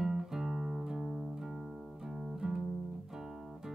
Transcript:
(no speech)